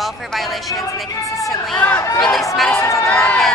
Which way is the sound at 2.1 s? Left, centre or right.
Centre.